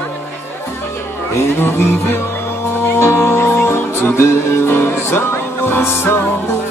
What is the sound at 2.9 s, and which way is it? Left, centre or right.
Music, left.